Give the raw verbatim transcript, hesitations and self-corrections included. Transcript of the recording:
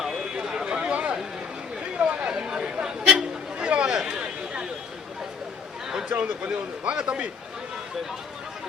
கொஞ்சம் வந்து கொஞ்சம் வந்து வாங்க தம்பி.